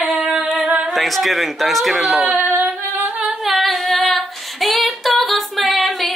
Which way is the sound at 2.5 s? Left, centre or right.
Right.